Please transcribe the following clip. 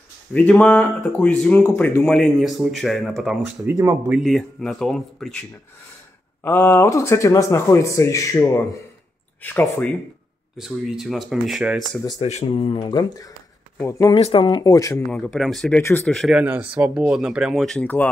Видимо, такую изюминку придумали не случайно, потому что, видимо, были на том причины. А вот тут, кстати, у нас находятся еще шкафы. То есть вы видите, у нас помещается достаточно много. Вот. Ну, места там очень много. Прям себя чувствуешь реально свободно, прям очень классно.